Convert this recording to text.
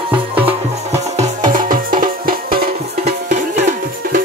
(no speech)